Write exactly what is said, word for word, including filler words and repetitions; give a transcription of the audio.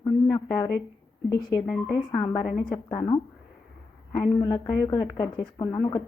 నా favourite dish ఏదంటే సాంబార్ అనే చెప్తాను. అండ్ ములక్కాయ ఒకటి కట్ చేసుకున్నాను. ఒక.